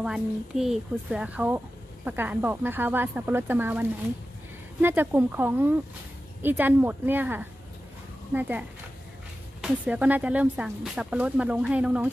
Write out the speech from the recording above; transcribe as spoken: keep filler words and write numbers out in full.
วันที่ครูเสือเขาประกาศบอกนะคะ ว่าสับปะรดจะมาวันไหน น่าจะกลุ่มของ อีจันหมดเนี่ยค่ะ น่าจะ ครูเสือก็น่าจะเริ่มสั่งสับปะรดมาลงให้น้องๆ